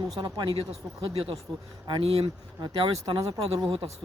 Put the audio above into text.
ऊसाला पाणी देत असतो, खत देत असतो आणि त्यावेळेस तणाचा प्रादुर्भाव होत असतो.